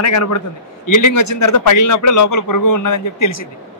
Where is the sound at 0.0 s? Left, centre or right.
Left.